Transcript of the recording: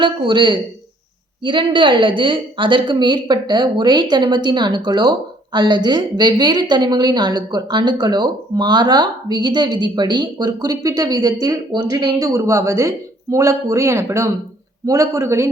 மூலக்கூறு இரண்டு அல்லது அதற்கு மேற்பட்ட ஒரே தனிமத்தின் அணுக்களோ அல்லது வெவ்வேறு தனிமங்களின் அணுக்களோ மாறா விகித விதிப்படி ஒரு குறிப்பிட்ட விகிதத்தில் ஒன்றிணைந்து உருவாவது மூலக்கூறு எனப்படும். மூலக்கூறுகளின்.